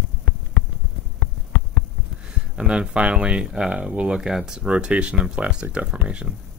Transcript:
And then finally, we'll look at rotation and plastic deformation.